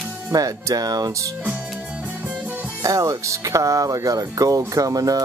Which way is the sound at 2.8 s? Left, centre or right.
Right.